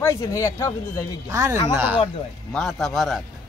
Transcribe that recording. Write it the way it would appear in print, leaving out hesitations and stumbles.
পাইছেন এই একটাও কিন্তু যাইবে। আরে না, মাথা ভাড়া।